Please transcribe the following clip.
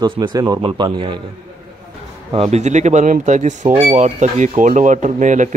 तो उसमें से नॉर्मल पानी आएगा। हाँ, बिजली के बारे में बताया जी, 100 वाट तक ये कोल्ड वाटर में।